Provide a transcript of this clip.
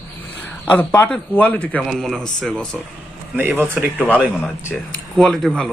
আচ্ছা, পাটের কোয়ালিটি কেমন মনে হচ্ছে এবছর? মানে এবছর একটু ভালোই মনে হচ্ছে। কোয়ালিটি ভালো।